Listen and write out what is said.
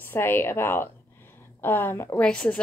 Say about racism.